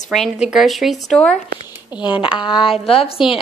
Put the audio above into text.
Ran to the grocery store, and I love seeing